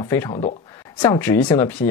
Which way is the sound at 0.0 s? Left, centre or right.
Centre.